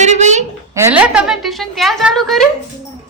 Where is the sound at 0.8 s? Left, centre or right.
Centre.